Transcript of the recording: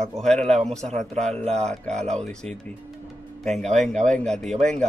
A cogerla, vamos a arrastrarla acá a la Audacity. Venga, venga, venga, tío, venga.